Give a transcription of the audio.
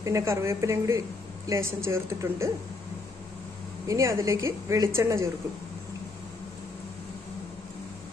പിന്നെ കറിവേപ്പിലയും കൂടി ലേശം ചേർത്തിട്ടുണ്ട്. ഇനി അതിലേക്ക് വെളിച്ചെണ്ണ ചേർക്കും.